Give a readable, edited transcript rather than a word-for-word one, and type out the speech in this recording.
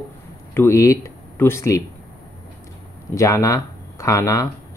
To eat, to sleep. जाना, खाना।